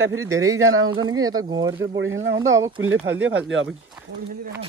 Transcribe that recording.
फेरि धेरैजना आउँछन् कि यता घरतिर पौडी खेल्न आउँदा, अब कुनले फालिदियो फालिदियो। अब।